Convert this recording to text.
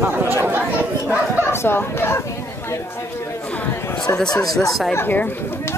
Mount Mitchell. So this is this side here.